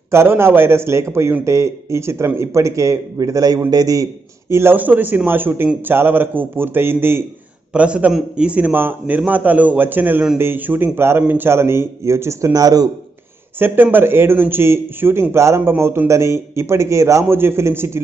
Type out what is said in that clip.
Corona virus లేకపోయి ఉంటే ఈ చిత్రం ఇప్పటికే విడుదలై ఉండేది. ఈ love story cinema shooting చాలా వరకు పూర్తయింది. ప్రస్తుతం ఈ సినిమా నిర్మాతలు వచ్చే నెల నుండి షూటింగ్ ప్రారంభించాలని యోచిస్తున్నారు. సెప్టెంబర్ 7 నుంచి షూటింగ్ ప్రారంభమవుతుందని ఇప్పటికే రామోజీ ఫిలిం సిటీ.